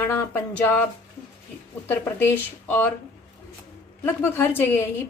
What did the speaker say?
पंजाब, उत्तर प्रदेश और लगभग हर जगह ही।